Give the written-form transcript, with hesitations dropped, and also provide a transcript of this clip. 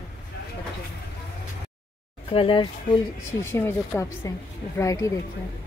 Colourful शीशे में जो कप्स हैं, वैरायटी देखिए।